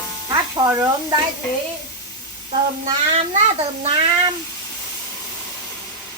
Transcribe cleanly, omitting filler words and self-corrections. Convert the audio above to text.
ผัดพอเริ่มได้ที เติมน้ำนะเติมน้ำ